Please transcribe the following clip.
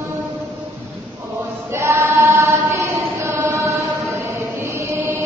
O stea din.